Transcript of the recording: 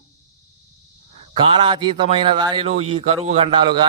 కాలాతీతమైన దానిలో ఈ కరువు గండాలు.